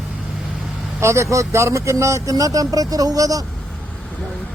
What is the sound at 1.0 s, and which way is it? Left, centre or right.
Speech, right.